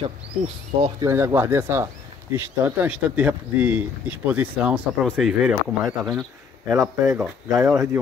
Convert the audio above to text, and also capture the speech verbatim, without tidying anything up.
Por sorte eu ainda guardei essa estante, é uma estante de, de exposição, só para vocês verem, ó, como é, tá vendo? Ela pega, ó, gaiolas de